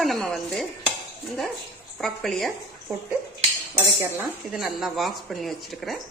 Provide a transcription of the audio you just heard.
நம்ம வந்து இந்த ப்ராக்கோலியை போட்டு வதக்கிடலாம். இது நல்லா வாஷ் பண்ணி வச்சுருக்கிறேன்.